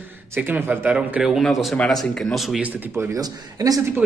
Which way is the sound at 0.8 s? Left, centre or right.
Right.